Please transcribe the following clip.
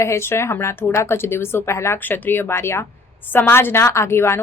રહે છે. હમણાં થોડાક જ દિવસો પહેલા ક્ષત્રિય બારિયા સમાજના આગેવાનો.